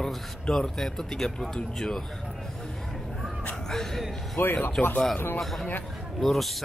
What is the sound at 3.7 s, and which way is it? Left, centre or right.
Speech, centre.